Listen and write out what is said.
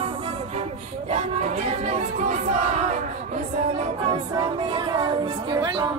Ya no tiene excusa. Y solo con su amiga.